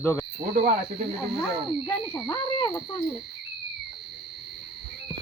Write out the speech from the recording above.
Photo काढा shooting बिटिंग. गणेशा मारू यायला चांगलं.